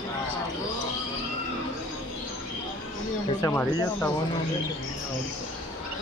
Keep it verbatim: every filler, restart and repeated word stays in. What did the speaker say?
Ese amarillo está bueno.